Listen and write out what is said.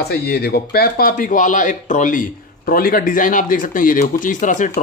ये देखो Peppa pig वाला एक ट्रॉली, ट्रॉली का डिजाइन आप देख सकते हैं। ये देखो कुछ इस तरह से।